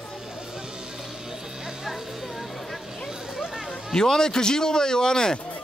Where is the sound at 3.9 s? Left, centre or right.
Centre.